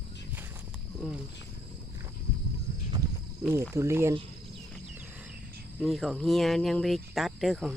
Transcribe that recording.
นี่ทุเรียน นี่ของเฮียยังไม่ได้ตัดเด้อของ